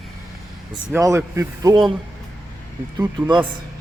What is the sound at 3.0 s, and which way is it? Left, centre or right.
Speech, centre.